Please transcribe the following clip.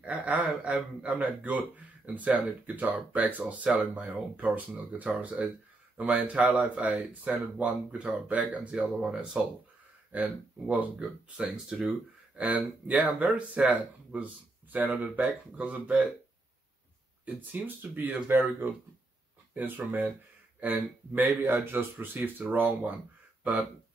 I'm not good in sending guitar backs or selling my own personal guitars. In my entire life, I sent one guitar back and the other one I sold, and it wasn't good things to do. And yeah, I'm very sad with sending it back because of that. It seems to be a very good instrument, and maybe I just received the wrong one. But